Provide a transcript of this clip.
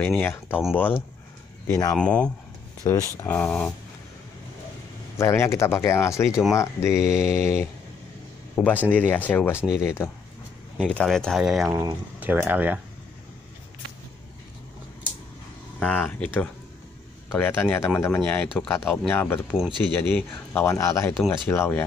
Ini ya tombol dinamo, terus relnya kita pakai yang asli, cuma diubah sendiri ya, saya ubah sendiri itu. Ini kita lihat cahaya yang JWL ya. Nah itu kelihatan ya teman-teman ya, itu cut off-nya berfungsi, jadi lawan arah itu nggak silau ya.